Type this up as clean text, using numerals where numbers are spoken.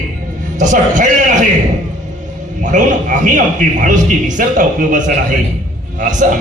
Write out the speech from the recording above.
तसं घडलं नाही म्हणून आम्ही आपली माणुसकी विसरता उपयोगाचा नाही असं.